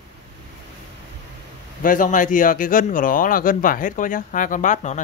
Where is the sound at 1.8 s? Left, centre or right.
Left.